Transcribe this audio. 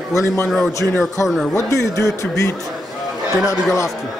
Willie Monroe Jr. corner. What do you do to beat Gennady Golovkin?